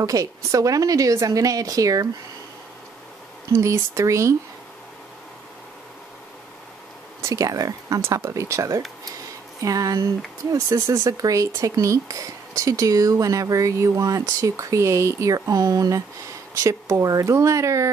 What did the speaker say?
Okay, so what I'm going to do is I'm going to adhere these three together on top of each other. And yes, this is a great technique to do whenever you want to create your own chipboard letter.